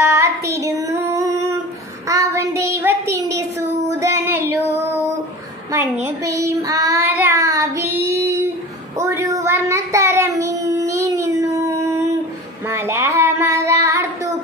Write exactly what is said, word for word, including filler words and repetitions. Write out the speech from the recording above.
കാത്തിരുന്നു, അവൻ ദൈവത്തിന്റെ സൂതനല്ലോ. മഞ്ഞ് പെയ്യും ആരാവിൽ ഒരു വർണ്ണത്തരം മിന്നി നിന്നു. മലഹമതാർത്തു.